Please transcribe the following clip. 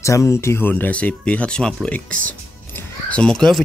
Jam di Honda CB 150X. Semoga.